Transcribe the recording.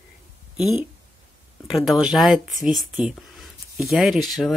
И продолжает цвести. Я решила